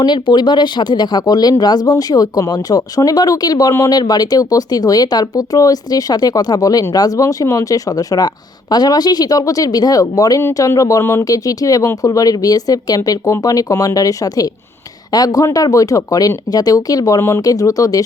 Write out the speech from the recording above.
বর্মনের পরিবারের সাথে দেখা করলেন রাজবংশী ঐক্য মঞ্চ। শনিবার উকিল বর্মনের বাড়িতে উপস্থিত হয়ে তার পুত্র ও স্ত্রীর সাথে কথা বলেন রাজবংশী মঞ্চের সদস্যরা। পাশাপাশি শীতলকুচির বিধায়ক বরেনচন্দ্র বর্মনকে চিঠি এবং ফুলবাড়ির বিএসএফ ক্যাম্পের কোম্পানি কমান্ডারের সাথে 1 ঘন্টার বৈঠক করেন, যাতে উকিল বর্মনকে দ্রুত দেশ।